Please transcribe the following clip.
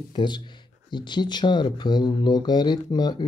2 çarpı logaritma